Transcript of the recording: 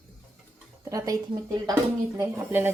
तर आता इथे मी तेल टाकून घेतलं आहे आपल्याला.